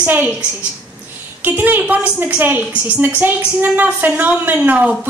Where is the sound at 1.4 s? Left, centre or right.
Right.